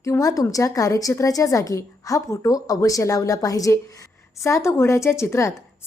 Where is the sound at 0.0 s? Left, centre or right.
Left.